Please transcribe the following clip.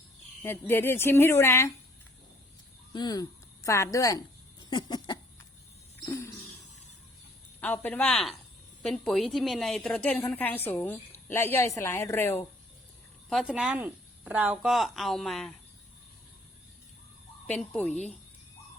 เดี๋ยวจะชิมให้ดูนะ ฝาดด้วย เอาเป็นว่าเป็นปุ๋ยที่มีไนโตรเจนค่อนข้างสูง และย่อยสลายเร็ว เพราะฉะนั้นเราก็เอามา เป็นปุ๋ย